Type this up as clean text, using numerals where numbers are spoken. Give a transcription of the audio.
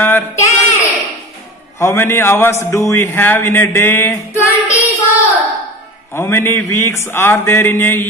10. How many hours do we have in a day? 24. How many weeks are there in a